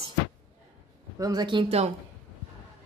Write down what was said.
Vamos aqui então.